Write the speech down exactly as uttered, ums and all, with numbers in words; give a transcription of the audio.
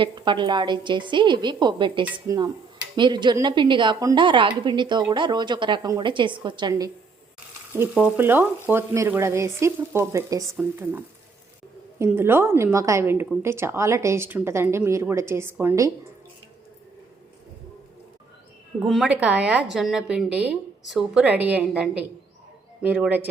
పడలాడించేసి ఇవి పోపు పెట్టేసుకుందాం. మీరు జొన్న పిండి కాకుండా రాగి పిండితో కూడా రోజు ఒక రకం కూడా చేసుకోవచ్చండి. ఈ పోపులో కొత్తిమీర కూడా వేసి ఇప్పుడు పోపు పెట్టేసుకుంటున్నాం. ఇందులో నిమ్మకాయ పిండుకుంటే చాలా టేస్ట్ ఉంటుందండి. మీరు కూడా చేసుకోండి. గుమ్మడికాయ జొన్న పిండి సూపు రెడీ అయిందండి. మీరు కూడా.